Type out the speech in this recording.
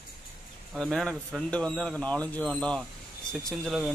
அதுமாரி எனக்கு ஃப்ரண்ட்டு வந்து எனக்கு 4 இன்ச்சு வேண்டாம், 6 இன்ச்சில் வேணும்.